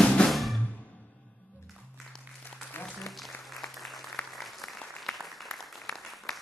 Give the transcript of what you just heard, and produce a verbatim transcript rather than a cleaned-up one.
Merci.